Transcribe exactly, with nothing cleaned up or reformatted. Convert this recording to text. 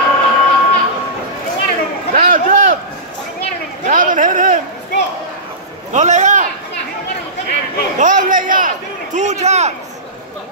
Now jump. Jab and hit him. No lay up. No lay up. Two jabs.